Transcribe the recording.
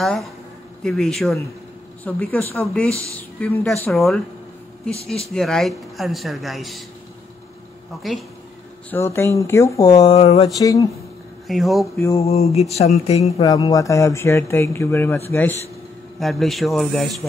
Division. So because of this PEMDAS rule, this is the right answer, guys. Okay, so thank you for watching. I hope you will get something from what I have shared. Thank you very much, guys. God bless you all, guys. Bye.